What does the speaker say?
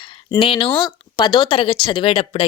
నేను 10వ తరగతి చదివేటప్పుడు.